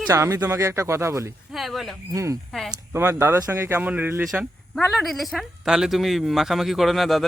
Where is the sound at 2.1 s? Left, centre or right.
Right.